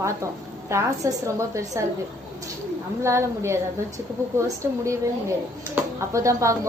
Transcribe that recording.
பார்த்தோம். ப்ராசஸ் ரொம்ப பெருசாக இருக்குது, நம்மளால முடியாது. அதுவும் சிக்கு புக்கு வச்சுட்டு முடியவே முடியாது. அப்போ தான் பார்க்கும்போது.